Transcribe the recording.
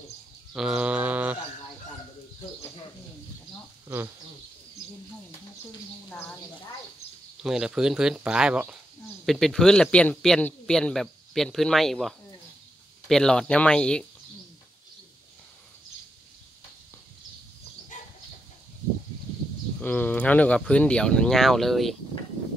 มื้อละผืน ผืนปลายบ่ เป็นผืนแล้วเปลี่ยนแบบเปลี่ยนผืนใหม่อีกบ่ เออ เปลี่ยนหลอดแนวใหม่อีก เฮานึกว่าผืนเดียวนั้นยาวเลย